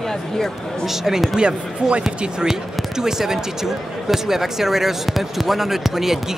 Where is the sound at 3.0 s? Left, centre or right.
Centre.